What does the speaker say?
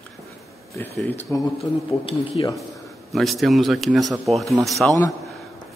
Perfeito. Voltando um pouquinho aqui, ó. Nós temos aqui nessa porta uma sauna.